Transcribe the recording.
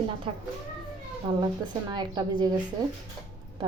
না থাক, ভালো লাগতেছে না, একটা বেজে গেছে।